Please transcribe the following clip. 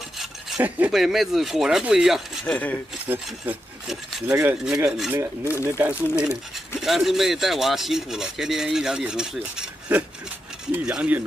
湖北妹子果然不一样。你那甘肃妹呢？甘肃妹带娃辛苦了，天天一两点钟睡。一两点。